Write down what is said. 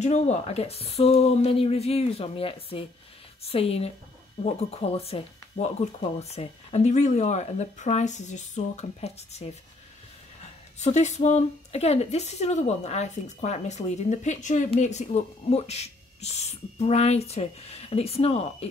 Do you know what? I get so many reviews on my Etsy saying what good quality, what good quality. And they really are, and the prices are so competitive. So this one, again, this is another one that I think is quite misleading. The picture makes it look much brighter, and it's not.